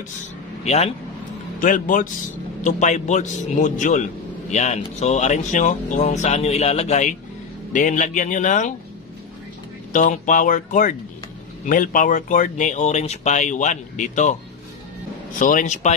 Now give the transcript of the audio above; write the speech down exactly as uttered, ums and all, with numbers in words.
Yan. twelve volts to five volts module. Yan. So arrange nyo kung saan nyo ilalagay. Then lagyan nyo ng itong power cord. Male power cord ni Orange Pi one dito. So Orange Pi